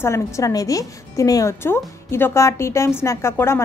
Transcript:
Masala mixture అనేది తినేయవచ్చు. ఇది ఒక tea time snack కూడా.